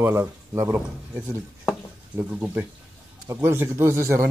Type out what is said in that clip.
La broca. Eso es lo que ocupé. Acuérdense que todas estas herramientas.